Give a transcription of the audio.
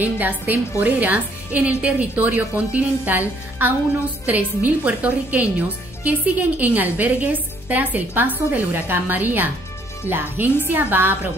Viviendas temporeras en el territorio continental a unos 3.000 puertorriqueños que siguen en albergues tras el paso del huracán María. La agencia va a aprovechar.